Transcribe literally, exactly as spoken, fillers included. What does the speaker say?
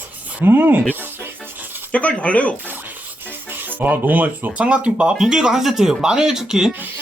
음, 색깔이 달라요. 아, 너무 맛있어. 삼각김밥 두 개가 한 세트예요. 마늘치킨.